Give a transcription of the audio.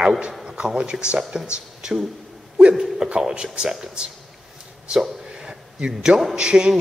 A college acceptance to with a college acceptance. So you don't change.